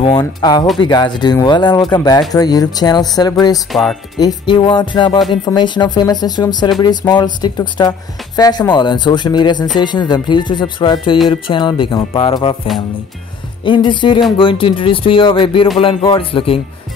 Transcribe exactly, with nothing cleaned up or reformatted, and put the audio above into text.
Everyone, I hope you guys are doing well and welcome back to our YouTube channel Celebrity Spark. If you want to know about the information of famous Instagram celebrities, models, TikTok star, fashion model and social media sensations, then please do subscribe to our YouTube channel and become a part of our family. In this video, I'm going to introduce to you a very beautiful and gorgeous looking